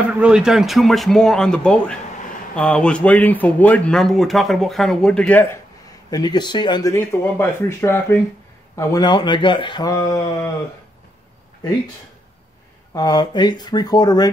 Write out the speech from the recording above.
Haven't really done too much more on the boat. Was waiting for wood. Remember, we were talking about what kind of wood to get. And you can see underneath the 1x3 strapping, I went out and I got 8 3/4